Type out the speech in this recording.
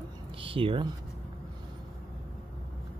Here.